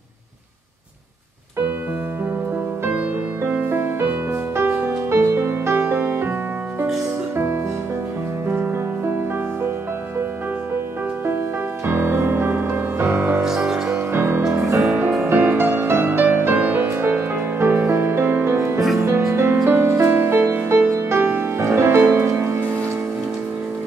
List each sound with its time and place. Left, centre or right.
2.9 s music: right
8.5 s music: right
11.8 s music: right
13.4 s music: centre
13.9 s music: right